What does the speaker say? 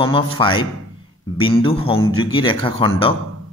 5 বিন্দু সংযোগী ৰেখাখণ্ডক।